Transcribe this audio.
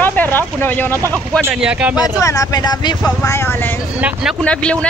Kamera, kuna wenye wanataka kukua ndani ya kamera. Watu wanapenda vifo, violence. Na kuna vile una